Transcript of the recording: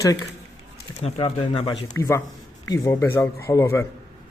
Tak naprawdę na bazie piwa. Piwo bezalkoholowe.